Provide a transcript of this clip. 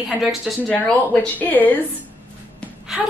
Hendrix just in general, which is how